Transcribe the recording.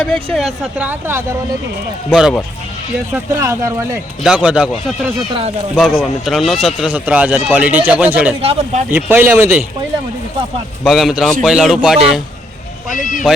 पेक्षा या 17-18 हजार वाले बी आहे. या 17,000 वाले. दाखवा दाखवा. 17-17 हजार वाले. बघा बा मित्रांनो, 17-17 हजार क्वालिटीच्या पण शेळ्या. आपण पाठ. ही पहिल्यामध्ये. पहिल्यामध्ये पाठ. बघा मित्रांनो, पहिला पाट आहे. क्वालिटी.